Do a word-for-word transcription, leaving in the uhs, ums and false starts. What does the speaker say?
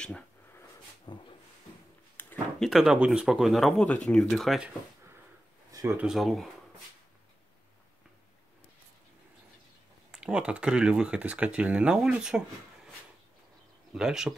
И тогда будем спокойно работать и не вдыхать всю эту золу. Вот открыли выход из котельной на улицу. Дальше.